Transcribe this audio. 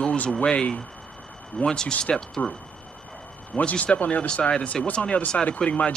Goes away once you step through. Once you step on the other side and say, what's on the other side of quitting my